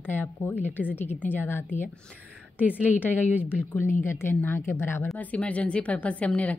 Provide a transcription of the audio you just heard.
है आपको इलेक्ट्रिसिटी कितनी ज़्यादा आती है, तो इसलिए हीटर का यूज बिल्कुल नहीं करते हैं, ना के बराबर। बस इमरजेंसी पर्पज़ से हमने रखा।